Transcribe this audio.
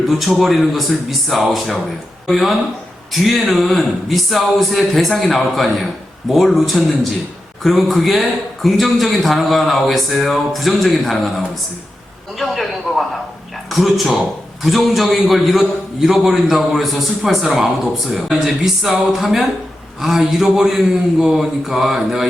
놓쳐버리는 것을 miss out이라고 해요. 그러면 뒤에는 miss out의 대상이 나올 거 아니에요. 뭘 놓쳤는지. 그러면 그게 긍정적인 단어가 나오겠어요? 부정적인 단어가 나오겠어요? 긍정적인 거가 나오죠. 그렇죠. 부정적인 걸 잃어버린다고 해서 슬퍼할 사람 아무도 없어요. 이제 miss out 하면 아, 잃어버리는 거니까 내가.